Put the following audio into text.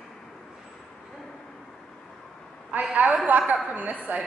I would walk up from this side.